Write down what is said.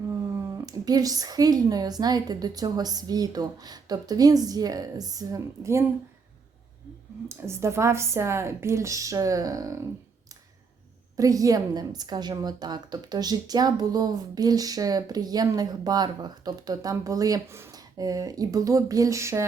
Більш схильною, знаєте, до цього світу. Тобто він здавався більш приємним, скажімо так. Тобто життя було в більш приємних барвах, тобто там були і було більше.